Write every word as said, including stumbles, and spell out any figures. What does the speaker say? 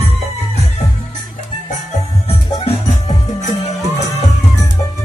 (no speech)